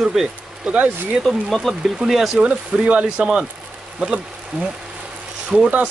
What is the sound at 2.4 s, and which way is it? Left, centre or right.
Speech, right.